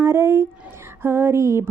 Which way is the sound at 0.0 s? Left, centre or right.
Right.